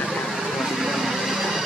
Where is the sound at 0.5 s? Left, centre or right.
Centre.